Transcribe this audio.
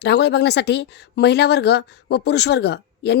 रांगोळी बघण्यासाठी महिला वर्ग व पुरुष वर्ग यांनी.